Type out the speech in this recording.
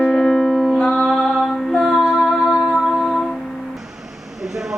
Na, na.